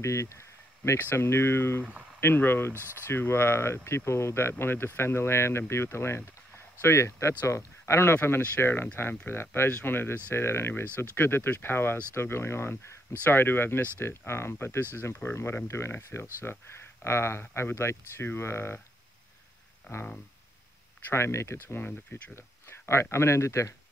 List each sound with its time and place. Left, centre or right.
0.0 s a sound: left
0.9 s speech: left
19.9 s speech: left
21.1 s speech: left
21.6 s speech: left